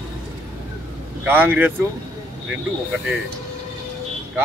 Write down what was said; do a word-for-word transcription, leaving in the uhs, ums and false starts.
కాంగ్రెస్ రెండు ఒకటే.